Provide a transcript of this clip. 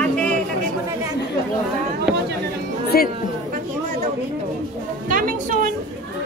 Ate, lagay mo na lang. Panghiwa daw dito. Coming soon.